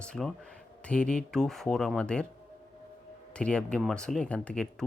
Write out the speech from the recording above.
মারছিল, 3 2 4 আমাদের 3 up game মারছিল। এখান থেকে 2।